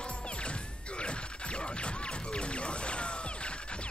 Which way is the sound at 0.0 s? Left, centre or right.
Left.